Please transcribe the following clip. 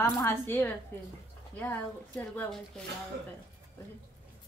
Vamos así, ¿verdad? Ya, sí, el huevo es el que pero pues sí.